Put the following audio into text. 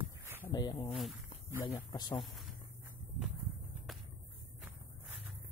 Ada yang banyak kosong.